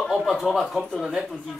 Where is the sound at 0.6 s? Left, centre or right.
Centre.